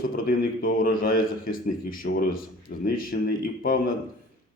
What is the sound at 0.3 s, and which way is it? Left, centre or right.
A man's voice, left.